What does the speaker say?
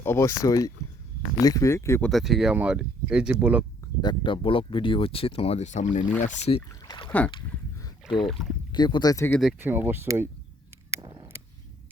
অবশ্যই লিখবে কে কোথা থেকে আমার এই যে ব্লগ, একটা ব্লগ ভিডিও হচ্ছে তোমাদের সামনে নিয়ে আসছি। হ্যাঁ, তো কে কোথায় থেকে দেখছেন অবশ্যই।